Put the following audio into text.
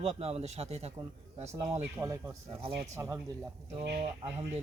আপনারা আমাদের সাথেই থাকুন। আসসালামু আলাইকুম। ওয়ালাইকুম আসসালাম। ভালো আছেন? আলহামদুলিল্লাহ। তো আলহামদুলিল্লাহ।